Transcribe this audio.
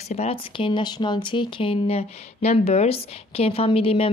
الاختبارات، كاين nationality، كاين numbers، كاين family.